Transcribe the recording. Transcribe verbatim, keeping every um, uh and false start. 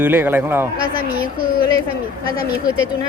คือเลขอะไรของเรา รัศมีคือเลขสมีรัศมีคือ เจ็ดจุดห้า